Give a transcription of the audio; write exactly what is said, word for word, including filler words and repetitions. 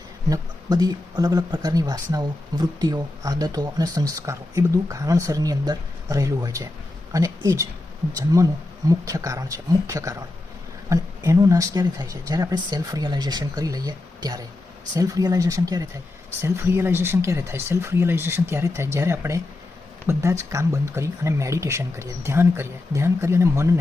બધી અલગ અલગ પ્રકારની વાસનાઓ, વૃત્તિઓ, આદતો અને સંસ્કારો એ બધું કારણ શરીરની અંદર રહેલું હોય છે અને એ જ જન્મનું મુખ્ય કારણ છે, મુખ્ય કારણ. અને એનો નાશ ક્યારે થાય છે? જ્યારે આપણે સેલ્ફ રિયલાઇઝેશન કરી લઈએ ત્યારે. સેલ્ફ રિયલાઇઝેશન ક્યારે થાય? સેલ્ફ રિયલાઇઝેશન ક્યારે થાય? સેલ્ફ રિયલાઇઝેશન ત્યારે થાય જ્યારે આપણે બધા જ કામ બંધ કરી અને મેડિટેશન કરીએ, ધ્યાન કરીએ, ધ્યાન કરી અને મનને.